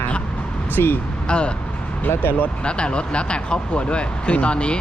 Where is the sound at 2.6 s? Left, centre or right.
Left.